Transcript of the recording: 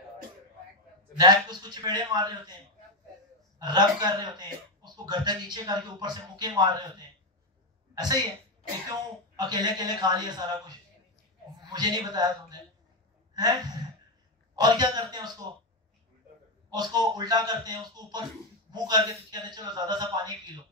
बैठ के उसको चपेड़े मार रहे होते हैं, रब कर रहे होते हैं, उसको गर्दन नीचे करके ऊपर से मुक्के मार रहे होते हैं। ऐसा ही है कि क्यों अकेले अकेले खा लिया सारा कुछ, मुझे नहीं बताया तुमने, हैं? और क्या करते हैं उसको? उसको उल्टा करते हैं, उसको ऊपर मुंह करके तो कहते हैं चलो ज्यादा सा पानी पी लो।